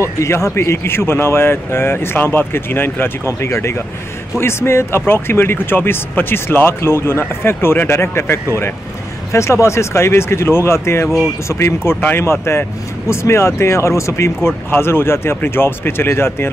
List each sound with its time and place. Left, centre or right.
0.2 s speech: left